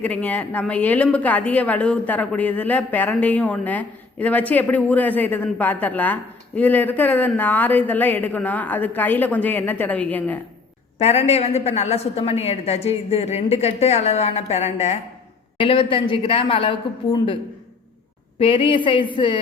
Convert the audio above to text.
இருக்கிறீங்க. நம்ம எலும்புக்கு அதிக வலு தரக்கூடியதில் பிரண்டையும் ஒன்று. இதை வச்சு எப்படி ஊறுகாய் செய்கிறதுன்னு பார்த்துடலாம். இதில் இருக்கிறத நார் இதெல்லாம் எடுக்கணும். அது கையில் கொஞ்சம் எண்ணெய் தடவிக்கங்க. பிரண்டையை வந்து இப்போ நல்லா சுத்தம் பண்ணி எடுத்தாச்சு. இது 2 கட்டு அளவான பிரண்டை. 75 கிராம் அளவுக்கு பூண்டு, பெரிய சைஸு.